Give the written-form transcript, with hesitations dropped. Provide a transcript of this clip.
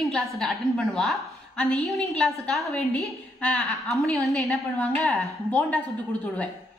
Class attend பண்ணுவா. அந்த evening கிளாஸுக்காக வேண்டி அம்மனி வந்து என்ன பண்ணுவாங்க, போண்டா சுட்டு கொடுத்து விடுவேன்.